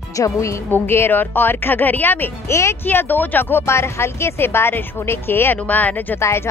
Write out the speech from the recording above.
जमुई, मुंगेर और खगड़िया में एक या दो जगहों पर हल्के से बारिश होने के अनुमान जताए जा।